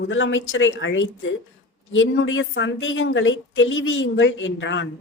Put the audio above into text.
முதலமைச்சரை அழைத்து, என்னுடைய சந்தேகங்களைத் தெளிவியுங்கள் என்றான்.